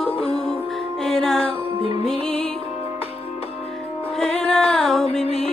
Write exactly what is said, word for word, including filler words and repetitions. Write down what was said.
And I'll be me. And I'll be me.